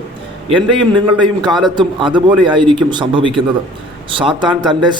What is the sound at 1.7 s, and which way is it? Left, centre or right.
A man's voice, centre.